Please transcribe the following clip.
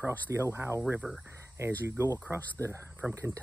Across the Ohio River. As you go across from